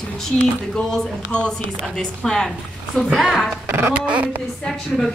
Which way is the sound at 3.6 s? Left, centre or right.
Right.